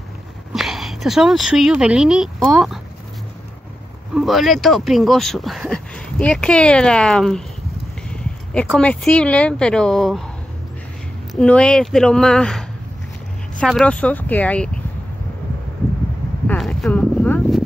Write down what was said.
Estos son Suiyu Bellini o boleto pringoso. Y es que es comestible, pero no es de los más sabrosos que hay. A ver, vamos.